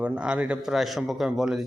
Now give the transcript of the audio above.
আর এটা প্রাইস সম্পর্কে আমি বলে দিচ্ছি।